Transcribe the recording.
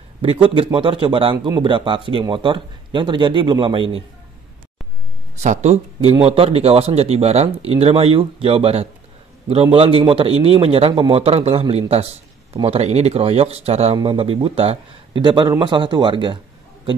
Berikut Grid Motor coba rangkum beberapa aksi geng motor yang terjadi belum lama ini. 1. Geng motor di kawasan Jatibarang, Indramayu, Jawa Barat. Gerombolan geng motor ini menyerang pemotor yang tengah melintas. Pemotor ini dikeroyok secara membabi buta di depan rumah salah satu warga.